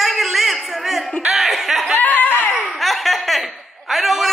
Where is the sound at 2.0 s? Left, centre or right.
Left.